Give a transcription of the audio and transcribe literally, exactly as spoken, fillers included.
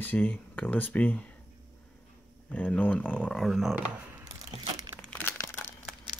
C Gillespie and Nolan Arenado.